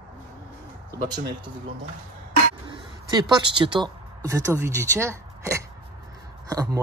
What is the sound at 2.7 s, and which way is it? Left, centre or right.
Speech, centre.